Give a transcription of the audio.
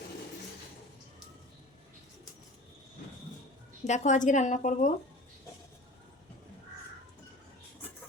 দেখো আজকে রান্না করব।